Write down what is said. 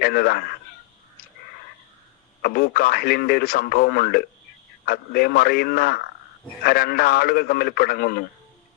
എന്നതാണ്. അബൂ കാഹിലിന്റെ ഒരു സംഭവമുണ്ട്. അദ്ദേഹം അറിയുന്ന രണ്ടാളുകൾ തമ്മിൽ പിണങ്ങുന്നു.